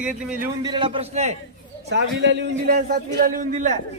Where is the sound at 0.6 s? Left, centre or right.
Centre.